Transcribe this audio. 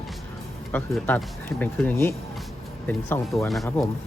ก็คือตัดให้เป็นครึ่งอย่างนี้ เป็น 2 ตัวนะครับผม